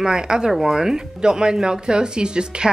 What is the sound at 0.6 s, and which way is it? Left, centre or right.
Speech, centre.